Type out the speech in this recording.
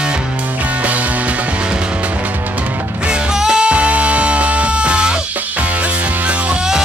People, listen to what.